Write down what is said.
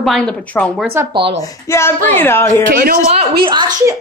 Buying the Patrón. Where's that bottle? Yeah, bring it out here. Okay, you know what? We actually